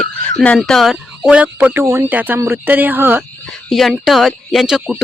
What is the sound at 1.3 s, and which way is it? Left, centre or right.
A woman's voice, right.